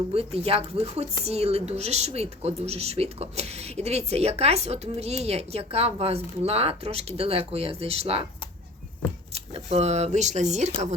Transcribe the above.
Робити, як ви хотіли, дуже швидко, дуже швидко. І дивіться, якась от мрія, яка у вас була, трошки далеко я зайшла, вийшла зірка.